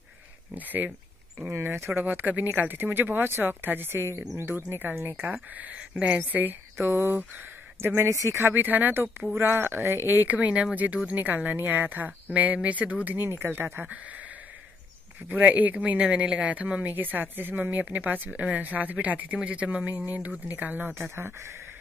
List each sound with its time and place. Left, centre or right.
0.6 s speech: right
1.4 s speech: right
7.9 s speech: right
15.2 s speech: right
20.9 s speech: right